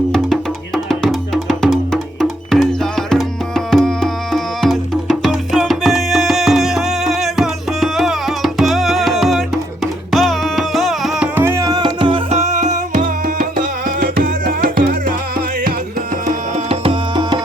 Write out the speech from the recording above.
Mezarımız Dursun Bey'e kazıldı. Ağlayan ağlamana kara kara yazılar.